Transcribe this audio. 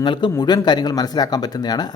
നിങ്ങൾക്ക് മുഴുവൻ കാര്യങ്ങൾ മനസ്സിലാക്കാൻ പറ്റുന്നതാണ്.